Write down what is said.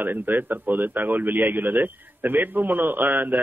என்று தற்போது தகவல் வெளியாகியுள்ளது. இந்த வேட்புமனு அந்த